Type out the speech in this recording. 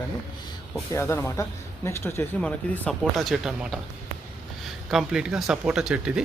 Okay, అదనమాట. Next వచ్చేసి మనకి ఇది సపోటా చెట్టు అనమాట. కంప్లీట్గా సపోటా చెట్టు ఇది.